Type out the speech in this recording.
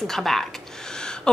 And come back.